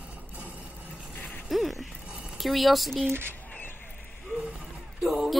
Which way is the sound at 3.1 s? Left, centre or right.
Right.